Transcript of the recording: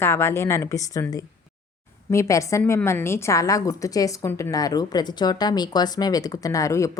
కావాలి అని అనిపిస్తుంది. మీ పర్సన్ మిమ్మల్ని చాలా గుర్తు చేసుకుంటున్నారు. ప్రతి చోట మీకోసమే వెతుకుతున్నారు. ఎప్పుడు.